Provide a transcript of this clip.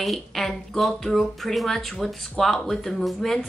And go through pretty much with the squat with the movements.